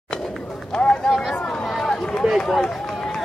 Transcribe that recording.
All right, now They must be mad. Keep your big, boys.